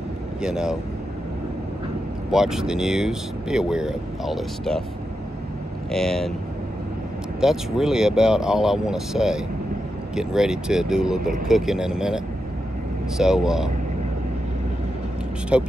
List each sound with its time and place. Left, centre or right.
0.4 s speech: centre
2.3 s speech: centre
5.9 s speech: centre
7.3 s speech: centre
13.2 s speech: centre
15.5 s speech: centre